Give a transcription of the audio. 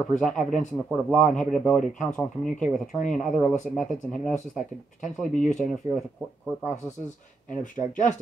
Present evidence in the court of law, inhibit ability to counsel and communicate with attorney, and other illicit methods and hypnosis that could potentially be used to interfere with the court processes and obstruct justice.